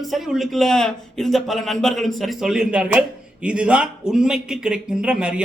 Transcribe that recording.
சரி, உள்ளுக்குள்ள இருந்த பல நண்பர்களும் சரி சொல்லியிருந்தார்கள், இதுதான் உண்மைக்கு கிடைக்கின்ற மரியாதை.